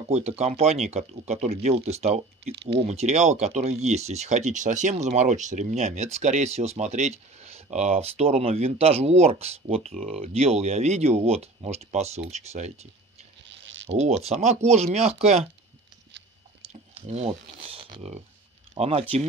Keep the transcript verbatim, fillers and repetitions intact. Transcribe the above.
Какой-то компании, которая делает из того материала, который есть. Если хотите совсем заморочиться ремнями, это, скорее всего, смотреть э, в сторону Vintage Works. Вот э, делал я видео, вот, можете по ссылочке зайти. Вот, сама кожа мягкая. Вот, она темнее.